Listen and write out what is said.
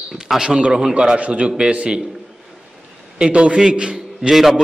আসন গ্রহণ করার সুযোগ পেয়েছি। এই তৌফিক যেই রব্বুল